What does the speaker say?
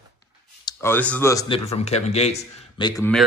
Oh, this is a little snippet from Kevin Gates. Make America.